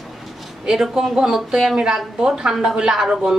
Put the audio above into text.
এরকম ঘনত্বই আমি রাখবো, ঠান্ডা হলে আরো ঘন।